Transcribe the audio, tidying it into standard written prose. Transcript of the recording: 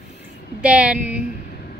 Then,